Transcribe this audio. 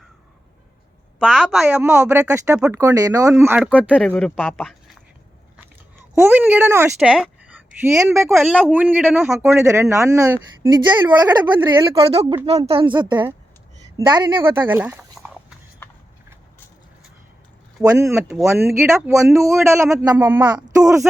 ಪಾಪ ಅಮ್ಮ ಒಬ್ಬರೇ ಕಷ್ಟಪಟ್ಕೊಂಡು ಏನೋ ಒಂದು ಮಾಡ್ಕೋತಾರೆ ಗುರು ಪಾಪ. ಹೂವಿನ ಗಿಡನೂ ಅಷ್ಟೇ, ಏನು ಬೇಕೋ ಎಲ್ಲ ಹೂವಿನ ಗಿಡನೂ ಹಾಕ್ಕೊಂಡಿದ್ದಾರೆ. ನಾನು ನಿಜ ಇಲ್ಲಿ ಒಳಗಡೆ ಬಂದರೆ ಎಲ್ಲಿ ಕಳೆದೋಗ್ಬಿಟ್ನೋ ಅಂತ ಅನಿಸುತ್ತೆ, ದಾರಿನೇ ಗೊತ್ತಾಗಲ್ಲ. ಮತ್ತು ಒಂದು ಗಿಡಕ್ಕೆ ಒಂದು ಹೂವು ಇಡಲ್ಲ ಮತ್ತು ನಮ್ಮಮ್ಮ ತೋರ್ಸ.